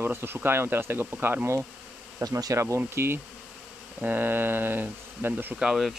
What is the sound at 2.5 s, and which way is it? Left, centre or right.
Speech, right.